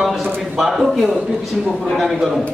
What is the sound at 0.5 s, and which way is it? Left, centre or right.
A man's voice, centre.